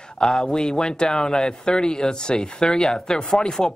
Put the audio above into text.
We went down 30, let's see, 30, yeah, 44.